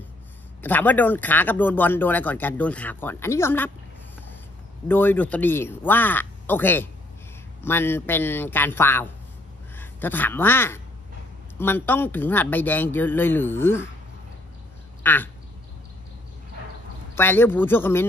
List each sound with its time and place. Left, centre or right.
0.6 s speech: centre
4.8 s a man's voice: centre
15.0 s duck: centre
17.1 s speech: centre